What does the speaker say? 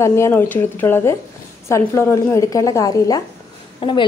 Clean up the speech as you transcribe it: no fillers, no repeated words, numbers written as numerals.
തന്നെയാണ് ഒഴിച്ചു കൊടുത്തിട്ടുള്ളത്. സൺഫ്ലവർ ഓയിലൊന്നും എടുക്കേണ്ട കാര്യമില്ല. അങ്ങനെ.